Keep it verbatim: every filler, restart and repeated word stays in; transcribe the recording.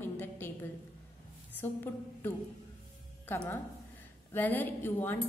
In the table. So put two, comma, whether you want.